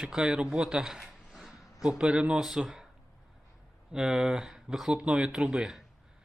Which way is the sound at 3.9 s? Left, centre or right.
Centre.